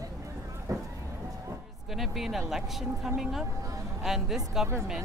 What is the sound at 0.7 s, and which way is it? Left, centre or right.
Vehicle, right.